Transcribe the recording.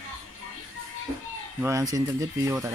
Vâng, em xin chấm dứt video tại đây.